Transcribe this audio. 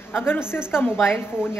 अगर उससे उसका मोबाइल फ़ोन।